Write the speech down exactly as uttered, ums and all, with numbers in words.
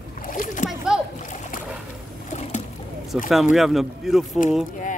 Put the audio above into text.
This is my boat. So family, we're having a beautiful